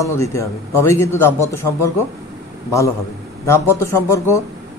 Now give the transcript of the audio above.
দিতে হবে, তবেই কিন্তু দাম্পত্য সম্পর্ক ভালো হবে। দাম্পত্য সম্পর্ক।